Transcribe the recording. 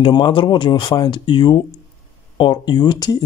In the motherboard you will find U or UT.